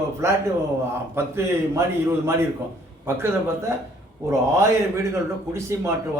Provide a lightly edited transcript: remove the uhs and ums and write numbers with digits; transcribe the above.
Flat 10 மாடி 20 மாடி இருக்கும். பக்கத்தில் பார்த்தா ஒரு 1000 வீடுகளோட குடிசை மாற்று.